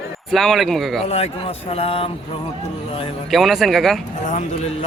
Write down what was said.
আসসালামু আলাইকুম কাকা। ওয়ালাইকুম আসসালাম রহমতুল্লাহ। কেমন আছেন কাকা? আলহামদুলিল্লাহ।